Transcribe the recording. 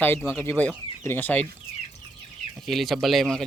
Side mga kajibay oh. Diri nga side. Nakilid sa balay mga.